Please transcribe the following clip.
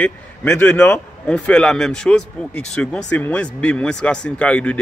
Maintenant, on fait la même chose pour x second, c'est moins b moins racine carrée de.